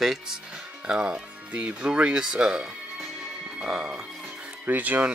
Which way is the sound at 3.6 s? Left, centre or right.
Centre.